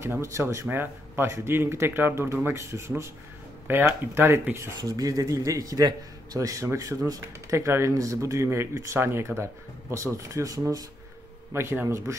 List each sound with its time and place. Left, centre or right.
0.0 s a man's voice: right
0.7 s a man's voice: right
4.7 s a man's voice: right
11.5 s a man's voice: right